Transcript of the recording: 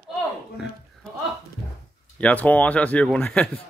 Jeg tror også, jeg siger godnat.